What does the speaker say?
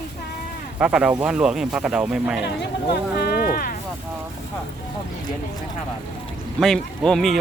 ผักกระเดาบ้านลวกนี่ผักกระเดาใหม่ๆโอ้ พ่อมีเหรียญอีกไหม5 บาท ไม่โอ้มี